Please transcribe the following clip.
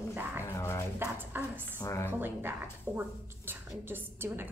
Back. All right. That's us pulling back or just doing a